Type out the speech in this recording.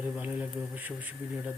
ভালো লাগবে। অবশ্যই অবশ্যই ভিডিওটা।